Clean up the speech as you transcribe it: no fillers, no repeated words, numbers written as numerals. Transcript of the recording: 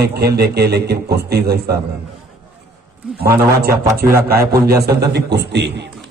खेल देखे लेकिन कुस्ती जैसा नाही. मानवाच्या पाचवीला काय पुंजी असेल तर ती कुस्ती.